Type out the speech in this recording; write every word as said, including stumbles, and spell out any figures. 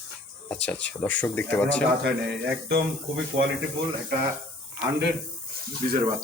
আচ্ছা আচ্ছা, দর্শক দেখতে পাচ্ছেন। এখনো দাঁত হয়নি, একদম খুবই কোয়ালিটিফুল একটা হান্ড্রেড বীজের বাচ্চা।